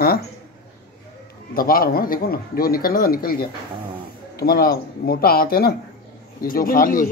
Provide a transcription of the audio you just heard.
हाँ दबा रहा हूँ, देखो ना, जो निकलना था निकल गया। हाँ। तुम्हारा मोटा हाथ है ना, ये जो खाली।